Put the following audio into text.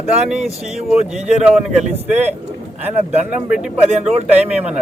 Adani CEO జీజేరావుని కలిస్తే ఆయన దండం పెట్టి 15 రోజులు టైం ఏమన్నాడు.